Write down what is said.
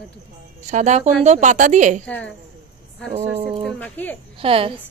সাদা আকন্দ পাতা দিয়ে? হ্যাঁ, ভালো সরষের তেল মাখিয়ে। হ্যাঁ।